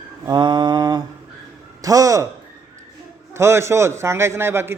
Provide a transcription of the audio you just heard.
थ. थ शोध, सांगायचं नाही बाकी.